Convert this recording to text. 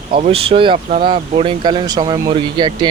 অবশ্যই আপনারা বোর্ডিংকালীন সময় মুরগিকে একটি